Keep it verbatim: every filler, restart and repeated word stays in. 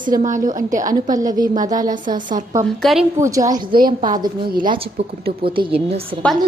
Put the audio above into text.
సినిమాలు అంటే అనుపల్లవి, మదాలస, సర్పం, కరీం పూజ, హృదయం పాదము ఇలా చెప్పుకుంటూ పోతే ఎన్నో సినిమాలు.